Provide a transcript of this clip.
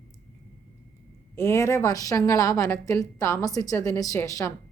ഏറെ വർഷങ്ങൾ ആ വനത്തിൽ താമസിച്ചതിന് ശേഷം.